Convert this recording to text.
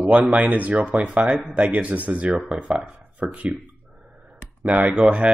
1 minus 0.5, that gives us a 0.5 for Q. Now I go ahead.